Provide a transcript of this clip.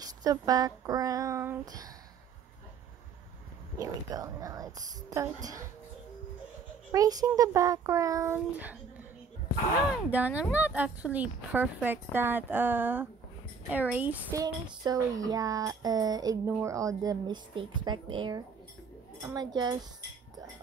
The background. Here we go. Now let's start erasing the background. Now I'm done. I'm not actually perfect at erasing, so yeah, ignore all the mistakes back there. I'ma just